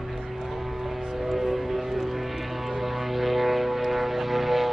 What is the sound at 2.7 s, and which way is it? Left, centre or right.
Vehicle, centre.